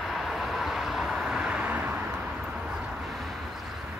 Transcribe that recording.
(no speech)